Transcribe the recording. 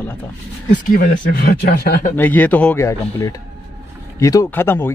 था। इसकी वजह से हुआ चैलेंज। नहीं, ये तो हो गया कंप्लीट, ये तो खत्म हो गया।